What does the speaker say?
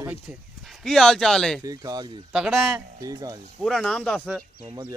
ایتھے۔ کی حال چال ہے؟ ٹھیک ٹھاک جی۔ تکڑا ہے؟ ٹھیک آ جی۔ پورا نام دس۔ محمد۔